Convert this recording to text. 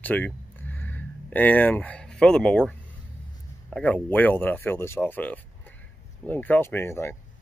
2. And furthermore, I got a well that I fill this off of. It doesn't cost me anything.